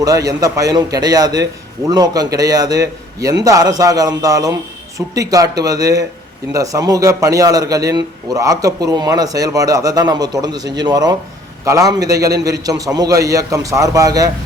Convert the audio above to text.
கூட எந்த பயனும் கிடையாது, உள்நோக்கம் கிடையாது. எந்த அரசாக இருந்தாலும் சுட்டி காட்டுவது இந்த சமூக பணியாளர்களின் ஒரு ஆக்கப்பூர்வமான செயல்பாடு. அதை தான் நம்ம தொடர்ந்து செஞ்சுன்னு வரோம். கலாம் விதைகளின் விருட்சம் சமூக இயக்கம் சார்பாக.